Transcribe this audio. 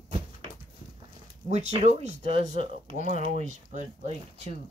Which it always does, well, not always, but like to